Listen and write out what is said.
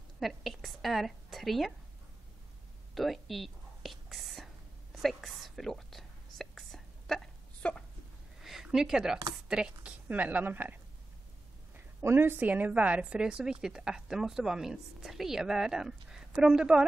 När x är 3, då är y x. 6, förlåt. 6. Där, så. Nu kan jag dra ett streck mellan de här. Och nu ser ni varför det är så viktigt att det måste vara minst 3 värden. För om det bara